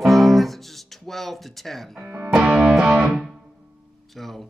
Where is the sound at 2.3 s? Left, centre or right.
Centre.